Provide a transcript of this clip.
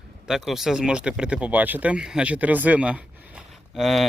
Так ви все зможете прийти побачити. Значить, резина.